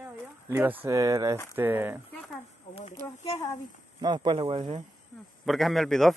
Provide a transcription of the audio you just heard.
Le iba a hacer este... ¿Qué, Javi? No, después le voy a decir. Porque se me olvidó.